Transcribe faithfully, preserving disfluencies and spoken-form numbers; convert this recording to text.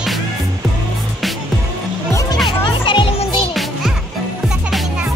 Yung sariling mundo yun eh. Ah, magsasalamin na ako.